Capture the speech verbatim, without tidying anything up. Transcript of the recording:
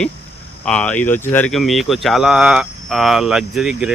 ఆ, ఇది వచ్చేసరికి మీకు చాలా లగ్జరీ గ్రేడ్.